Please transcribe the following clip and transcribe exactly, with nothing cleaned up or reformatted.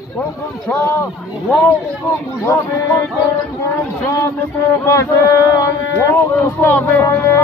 Kong cha wa uko. Wa.